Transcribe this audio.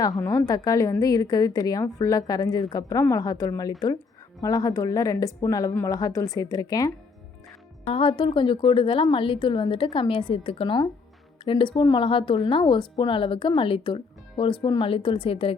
ஆகணும். தக்காளி வந்து இருக்கிறது தெரியாமல் ஃபுல்லாக கரைஞ்சதுக்கப்புறம் மிளகாத்தூள், மல்லித்தூள். மிளகாத்தூளில் 2 ஸ்பூன் அளவு மிளகாத்தூள் சேர்த்துருக்கேன். மிளகாத்தூள் கொஞ்சம் கூடுதலாக, மல்லித்தூள் வந்துட்டு கம்மியாக சேர்த்துக்கணும். 2 ஸ்பூன் மிளகாத்தூள்னால் 1 ஸ்பூன் அளவுக்கு மல்லித்தூள், 1 ஸ்பூன் மல்லித்தூள் சேர்த்துருக்கேன்.